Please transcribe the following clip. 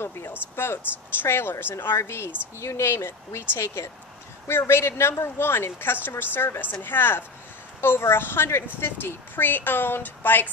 Automobiles, boats, trailers, and RVs, you name it, we take it. We are rated number 1 in customer service and have over 150 pre-owned bikes.